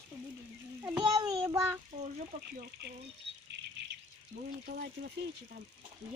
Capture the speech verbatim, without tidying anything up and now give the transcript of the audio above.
Где рыба? О, уже поклевка. Мы у Николая Тимофеевича там.